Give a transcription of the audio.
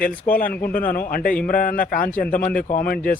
తెలుసుకోవాలనుకుంటున్నాను. అంటే ఇమ్రాన్ అన్న ఫ్యాన్స్ ఎంతమంది కామెంట్ చేస్తారు.